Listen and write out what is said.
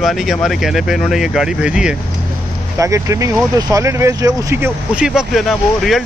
कि हमारे कहने पे इन्होंने ये गाड़ी भेजी है ताकि ट्रिमिंग हो तो सॉलिड वेस्ट जो है उसी वक्त जो है ना वो रियल।